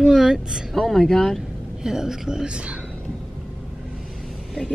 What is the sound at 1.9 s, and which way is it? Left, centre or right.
Speech, centre.